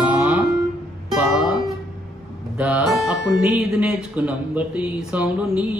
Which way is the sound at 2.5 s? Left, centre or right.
Centre.